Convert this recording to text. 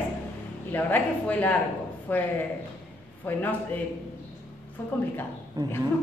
Y la verdad que fue largo, fue complicado.